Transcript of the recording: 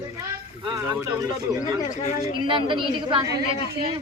కిందంతా నీట్గా ప్లాస్టింగ్ చేపించి.